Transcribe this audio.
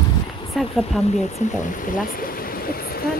Zagreb haben wir jetzt hinter uns gelassen. Jetzt fahren